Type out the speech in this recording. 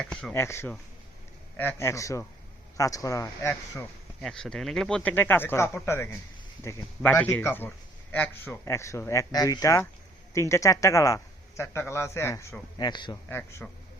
100। 100। 100। 100, কাজ করা। 100। 100। দেখেন, এগুলো প্রত্যেকটা কাজ করা। কাপড়টা দেখেন। দেখেন, বাটিকের বাটিক কাপড়, 100। 100। এক, দুইটা, তিনটা, চারটা কালার। চারটা কালার আছে। হ্যাঁ। 100। 100। 100।